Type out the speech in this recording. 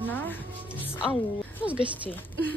С аула, ну, с гостей.